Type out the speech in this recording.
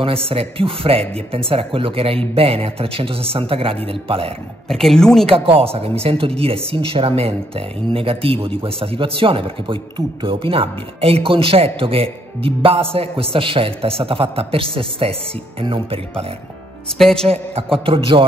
Essere più freddi e pensare a quello che era il bene a 360 gradi del Palermo. Perché l'unica cosa che mi sento di dire sinceramente in negativo di questa situazione, perché poi tutto è opinabile, è il concetto che di base questa scelta è stata fatta per se stessi e non per il Palermo. Specie a 4 giorni.